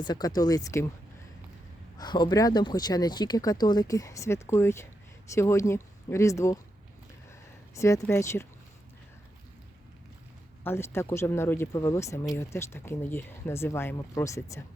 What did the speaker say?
За католицьким обрядом, хоча не тільки католики святкують сьогодні Різдво, святвечір. Але ж так уже в народі повелося, ми його теж так іноді називаємо, проситься.